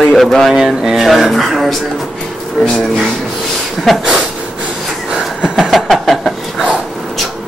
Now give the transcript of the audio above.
O'Brien and Kelly O'Brien.